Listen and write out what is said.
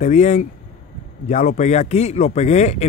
Bien, ya lo pegué aquí, lo pegué en